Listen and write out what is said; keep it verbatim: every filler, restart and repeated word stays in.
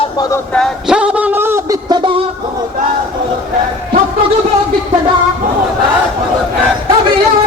সারা বাংলা দিচ্ছে ডাক, ছাত্র যুবক দিচ্ছে ডাক। দাবি।